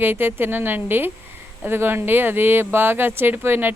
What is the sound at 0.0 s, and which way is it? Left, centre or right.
Speech, right.